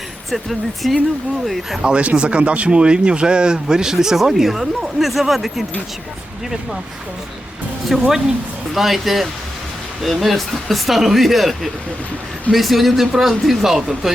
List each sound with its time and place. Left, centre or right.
0.3 s speech: centre
1.8 s speech: right; by 5.6 s centre
7.9 s speech: centre